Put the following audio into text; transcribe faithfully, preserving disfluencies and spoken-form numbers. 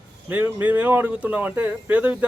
మేము మేమేం అడుగుతున్నామంటే పేద విద్యార్థులు.